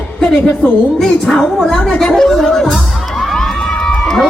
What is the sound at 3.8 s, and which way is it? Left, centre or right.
Crowd, centre.